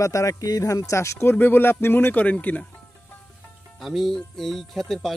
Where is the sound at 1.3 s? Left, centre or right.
Left.